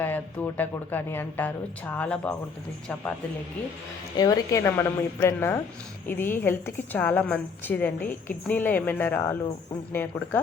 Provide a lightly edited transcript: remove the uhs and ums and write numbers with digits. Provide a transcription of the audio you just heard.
తూట కుడక అని అంటారు. చాలా బాగుంటుంది చపాతీలకి. ఎవరికైనా మనం ఎప్పుడైనా ఇది హెల్త్కి చాలా మంచిదండి. కిడ్నీలో ఏమైనా రాళ్ళు ఉంటున్నాయా కుడక.